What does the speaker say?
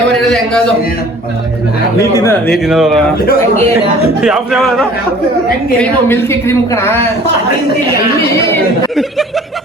ಹೆಂಗದು? ನೀ ತಿನ್ನೋದಲ್ಲ. ಯಾವ ಫ್ಲೇವರ್ ಅದು? Cream, Milky cream ಕಣ.